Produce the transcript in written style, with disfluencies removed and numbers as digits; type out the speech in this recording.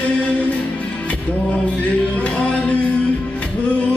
Dans tes bras nus, me.